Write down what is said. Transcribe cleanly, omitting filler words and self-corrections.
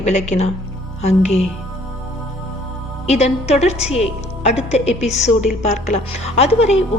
விளக்கினான். அங்கே இதன் தொடர்ச்சியை அடுத்த எபிசோடில் பார்க்கலாம். அதுவரை.